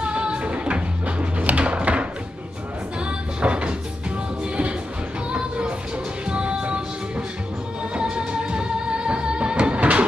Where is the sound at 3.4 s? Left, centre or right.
Right.